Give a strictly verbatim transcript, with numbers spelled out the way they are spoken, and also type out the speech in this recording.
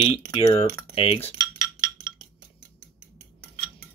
Beat your eggs.